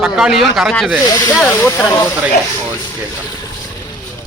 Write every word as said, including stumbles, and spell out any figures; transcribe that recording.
தக்காளியும் கரைச்சது. கரைச்சி வச்சுட்டு அதில் ஊற்றுறோங்க. ஊத்துறீங்க. ஓகேக்கா.